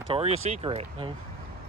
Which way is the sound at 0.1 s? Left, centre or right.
Centre.